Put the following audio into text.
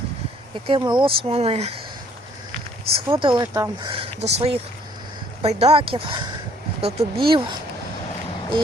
Якими лоцмани сходили там до своїх байдаків, до дубів.